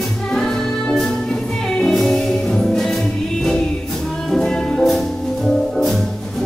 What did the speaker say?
Cloud contains pennies from heaven.